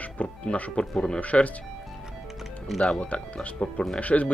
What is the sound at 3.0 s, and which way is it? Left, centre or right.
Speech, left.